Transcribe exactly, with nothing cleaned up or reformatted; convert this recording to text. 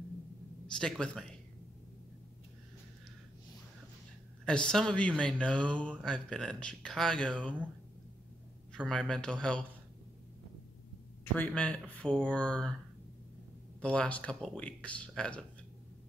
Stick with me. As some of you may know, I've been in Chicago for my mental health treatment for the last couple weeks as of